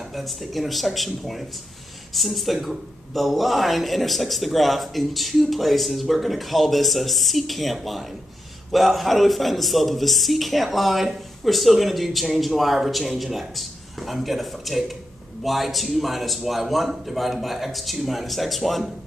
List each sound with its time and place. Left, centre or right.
0.1 s speech: centre